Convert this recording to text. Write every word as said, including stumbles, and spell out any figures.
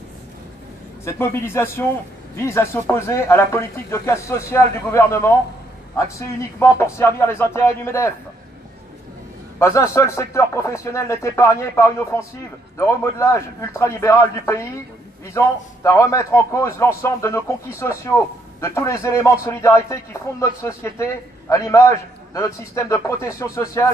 Cette mobilisation vise à s'opposer à la politique de casse sociale du gouvernement, axée uniquement pour servir les intérêts du MEDEF. Pas un seul secteur professionnel n'est épargné par une offensive de remodelage ultralibéral du pays visant à remettre en cause l'ensemble de nos conquis sociaux, de tous les éléments de solidarité qui fondent notre société, à l'image de notre système de protection sociale.